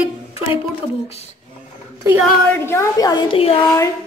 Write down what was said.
Tripod का box. तो यार यहाँ पे आ गए तो यार।